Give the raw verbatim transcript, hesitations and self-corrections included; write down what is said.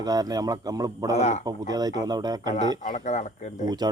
കാരണം നമ്മളെ നമ്മൾ ഇവിടെ ഇപ്പോൾ പുതിയതായിട്ട് വന്ന അവിടെ കണ്ട് അവളൊക്കെ നടക്കുന്നുണ്ട്. പൂച്ച.